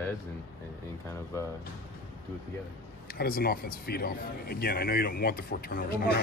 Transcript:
Heads and kind of do it together. How does an offense feed off? Again, I know you don't want the 4 turnovers. I'm not.